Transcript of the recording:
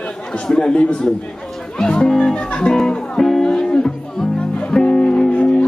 Ich bin ein Liebeslied.